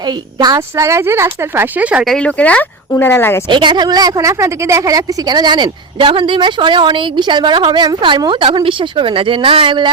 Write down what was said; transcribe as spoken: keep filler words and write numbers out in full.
এই গাছ লাগায় যে রাস্তার পাশে সরকারি লোকেরা, উনারা লাগাইছে। এই কাঁঠালগুলো এখন আপনাদেরকে দেখা রাখতেছি কেন জানেন? যখন দুই মাস পরে অনেক বিশাল বড় হবে, আমি পারবো, তখন বিশ্বাস করবেন না যে না এগুলা।